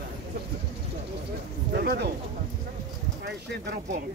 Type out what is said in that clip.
Salvatore, fai scendere un po'.